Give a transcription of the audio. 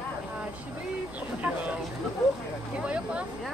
Alsjeblieft.